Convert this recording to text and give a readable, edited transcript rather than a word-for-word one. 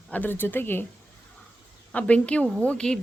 ಅದ್ರ ಜೊತೆಗೆ ಆ ಬೆಂಕಿ ಹೋಗಿ.